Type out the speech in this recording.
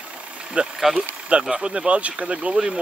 Da, gospodine Baliću, kada govorimo